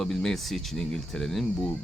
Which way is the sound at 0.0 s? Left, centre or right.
Centre.